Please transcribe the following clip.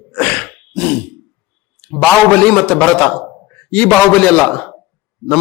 ಬಾಹುಬಲಿ ಮತ್ತೆ ಭರತ. ಈ ಬಾಹುಬಲಿ ಅಲ್ಲ.